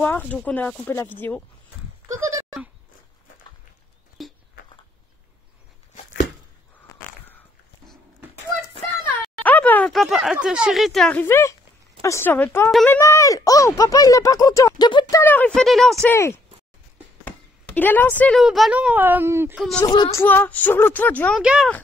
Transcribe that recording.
Donc on a coupé la vidéo. Ah bah papa, chérie, t'es arrivé? Ah, je savais pas. Non mais Maël, oh papa il est pas content. Depuis tout à l'heure il fait des lancers. Il a lancé le ballon sur le toit du hangar.